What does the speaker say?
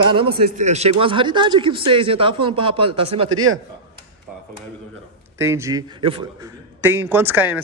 Caramba, vocês chegam umas raridades aqui pra vocês, hein? Eu tava falando pra rapaziada. Tá sem bateria? Tá, fazendo a revisão geral. Entendi. Tem quantos km?